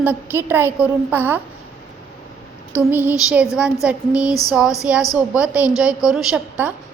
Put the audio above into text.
नक्की ट्राय करून पहा. तुम्ही ही शेजवान चटणी, सॉस यासोबत एन्जॉय करू शकता.